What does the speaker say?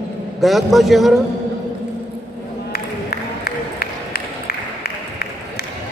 Gayatma Shehara.